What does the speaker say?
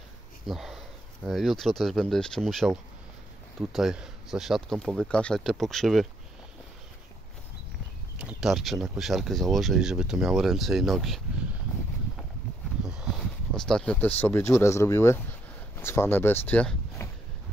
No, jutro też będę jeszcze musiał tutaj za siatką powykaszać te pokrzywy. Tarczę na kosiarkę założę i żeby to miało ręce i nogi. Ostatnio też sobie dziurę zrobiły cwane bestie.